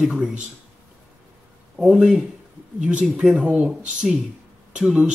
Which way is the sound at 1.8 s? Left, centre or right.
Centre.